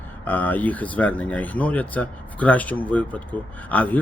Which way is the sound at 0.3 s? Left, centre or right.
Centre.